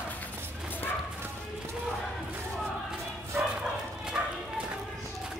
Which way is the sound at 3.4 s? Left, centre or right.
Centre.